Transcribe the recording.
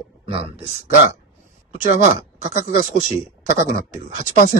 なんですが、こちらは価格が少し高くなっている。8%